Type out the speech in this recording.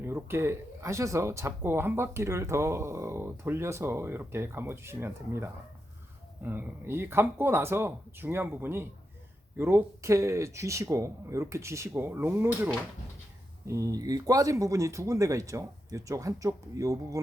이렇게 하셔서 잡고 한 바퀴를 더 돌려서 이렇게 감아 주시면 됩니다. 이 감고 나서 중요한 부분이 이렇게 쥐시고 롱 노즈로 이 꽈진 부분이 두 군데가 있죠. 이쪽 한쪽 이 부분.